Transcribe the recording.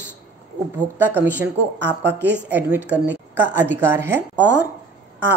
उपभोक्ता कमीशन को आपका केस एडमिट करने का अधिकार है और आप।